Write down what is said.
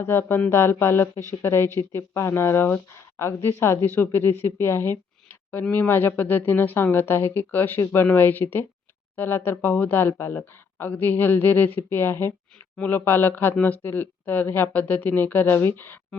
आज आपण दाल पालक कशी करायची ते पाहणार आहोत. अगदी साधी सोपी रेसिपी आहे, पण मी माझ्या पद्धतीनं सांगत आहे की कशी बनवायची ते. चला तर पाहू दाल पालक. अगदी हेल्दी रेसिपी आहे. मुलं पालक खात नसतील तर ह्या पद्धतीने करावी.